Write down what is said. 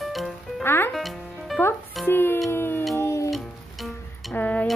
Unboxing.